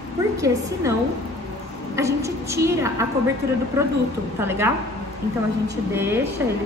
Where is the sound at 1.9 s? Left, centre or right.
Centre.